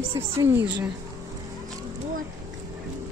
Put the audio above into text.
Все ниже. Вот.